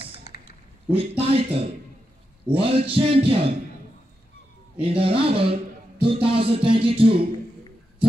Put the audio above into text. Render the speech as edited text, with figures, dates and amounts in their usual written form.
With title World Champion in the Rubble 2022.